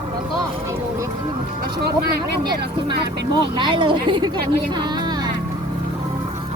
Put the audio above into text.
แล้วก็ไฮโลเล็ก เราชอบมากเล่มเนี้ยเราซื้อมาเป็น บอกได้เลยขอบคุณค่ะ